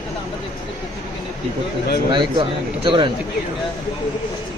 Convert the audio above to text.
ভাই, একটু উঁচু করেন।